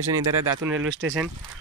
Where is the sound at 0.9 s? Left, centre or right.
Right.